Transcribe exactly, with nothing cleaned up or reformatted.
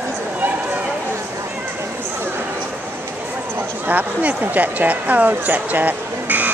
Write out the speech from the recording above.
Stop sniffing, Jet Jet. Oh, Jet Jet.